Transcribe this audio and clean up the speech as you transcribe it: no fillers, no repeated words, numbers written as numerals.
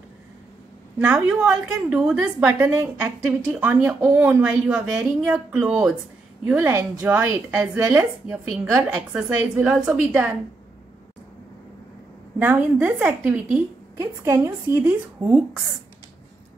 Now you all can do this buttoning activity on your own while you are wearing your clothes. You will enjoy it, as well as your finger exercise will also be done. Now in this activity, kids, can you see these hooks?